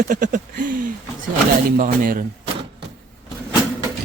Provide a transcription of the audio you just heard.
Sa ilalim baka meron.